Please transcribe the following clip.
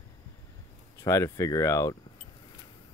Try to figure out.